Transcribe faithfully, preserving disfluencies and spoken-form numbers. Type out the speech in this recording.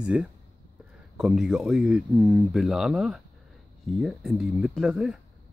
Kommen die geäugelten Belana hier in die mittlere.